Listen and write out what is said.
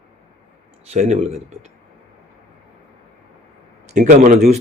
సైన్యములకు అధిపతి. ఇంకా మనం చూస్తే.